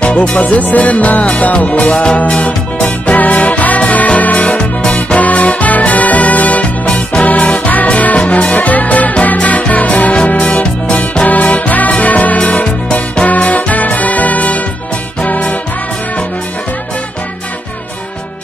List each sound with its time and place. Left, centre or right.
0.0 s music: left
3.2 s music: left
6.9 s music: left
11.2 s music: left